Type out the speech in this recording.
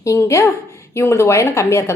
இங்கே இவங்களது உயரம் கம்மியாக.